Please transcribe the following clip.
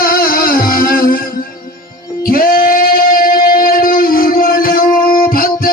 ಕೇಳು ಇವಳು.